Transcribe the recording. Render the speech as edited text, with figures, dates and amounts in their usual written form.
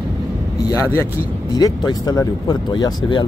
Y ya de aquí directo ahí está el aeropuerto, allá se ve al